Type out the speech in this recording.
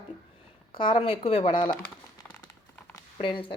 కారం ఎక్కువే పడాల ఎప్పుడైనా సరే.